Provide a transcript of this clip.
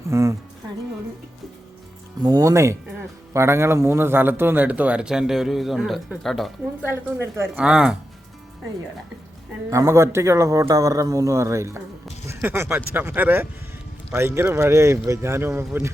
പണി കൂടും. മൂന്നേ പടങ്ങൾ മൂന്ന് സ്ഥലത്തു നിന്ന് എടുത്ത് വരച്ചതിന്റെ ഒരു ഇതുണ്ട് കേട്ടോ. മൂന്ന് സ്ഥലത്തുനിന്ന് എടുത്ത് വരച്ചു. ആ. അയ്യോടാ. നമുക്ക് ഒറ്റയ്ക്കുള്ള ഫോട്ടോ അവരുടെ മൂന്ന് പേരുടെ ഇല്ല. മച്ചന്മാരെ, ഭയങ്കര മഴയായി പോയി. ഞാനും.